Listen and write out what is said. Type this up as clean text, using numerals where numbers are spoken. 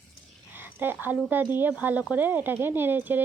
তাই আলুটা দিয়ে ভালো করে এটাকে নেড়ে চেড়ে।